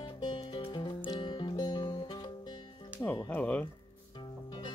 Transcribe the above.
Oh, hello.